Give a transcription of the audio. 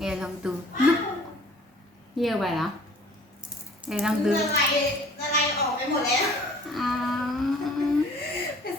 เอลองดู เยอะไปเหรอ เอลองดู ละลายละลายออกไปหมดแล้ว อ๋อ。